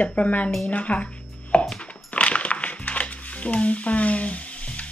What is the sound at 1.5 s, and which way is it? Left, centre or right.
Music, left.